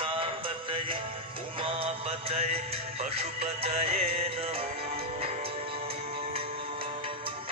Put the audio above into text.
पतये उमापतये पशुपतये नमो।